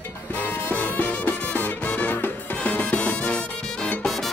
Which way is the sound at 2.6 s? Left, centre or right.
Left.